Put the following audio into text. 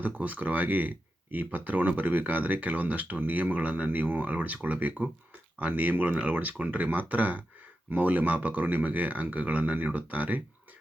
ಅದಕ್ಕೋಸ್ಕರವಾಗಿ ಈ ಪತ್ರವನ್ನು ಬರೀಬೇಕಾದರೆ ಕೆಲವೊಂದಷ್ಟು ನಿಯಮಗಳನ್ನು ನೀವು ಅಳವಡಿಸಿಕೊಳ್ಳಬೇಕು. ಆ ನಿಯಮಗಳನ್ನು ಅಳವಡಿಸಿಕೊಂಡರೆ ಮಾತ್ರ ಮೌಲ್ಯಮಾಪಕರು ನಿಮಗೆ ಅಂಕಗಳನ್ನು ನೀಡುತ್ತಾರೆ.